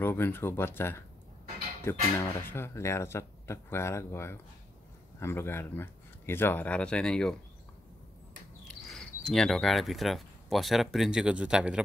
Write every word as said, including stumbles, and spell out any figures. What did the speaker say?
रोबिन्सको बच्चा त्यो कुनामा रहेछ, ल्याएर चट्ट खुवाएर गयो हाम्रो गार्डनमा। हिजो हराएर चाहिँ नि यो यहाँ ढोकाभित्र पसेर प्रिन्सीको जुत्ताभित्र।